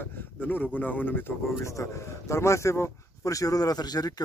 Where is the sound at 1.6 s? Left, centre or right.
Left.